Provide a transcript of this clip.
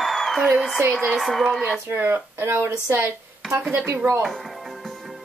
Thought it would say that it's the wrong answer, and I would have said, how could that be wrong?